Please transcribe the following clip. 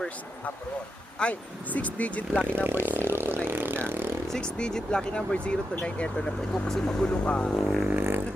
Abroad. Ay, 6-digit lucky number 0 to 9 muna. 6-digit lucky number 0 to 9, eto na po. Ikaw kasi magulo ka.